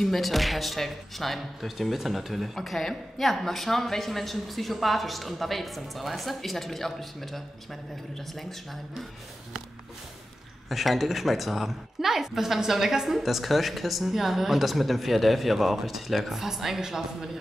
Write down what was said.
Die Mitte, Hashtag schneiden. Durch die Mitte natürlich. Okay. Ja, mal schauen, welche Menschen psychopathisch unterwegs sind, so, weißt du? Ich natürlich auch durch die Mitte. Ich meine, wer würde das längs schneiden? Es scheint dir geschmeckt zu haben. Nice. Was fandest du am leckersten? Das Kirschkissen Ja, ne? Und das mit dem Philadelphia war auch richtig lecker. Fast eingeschlafen, bin ich.